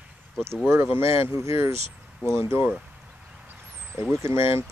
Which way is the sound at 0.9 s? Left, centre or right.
Right.